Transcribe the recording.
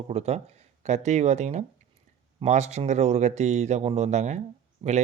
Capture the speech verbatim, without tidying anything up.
கொடுத்தோம். கத்தி பார்த்திங்கன்னா மாஸ்டருங்கிற ஒரு கத்தி தான் கொண்டு வந்தாங்க. விலை.